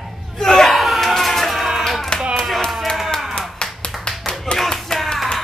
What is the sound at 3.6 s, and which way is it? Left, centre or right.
Clapping, left.